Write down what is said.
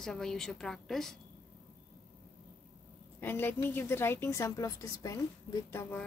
Our usual practice. And let me give the writing sample of this pen with our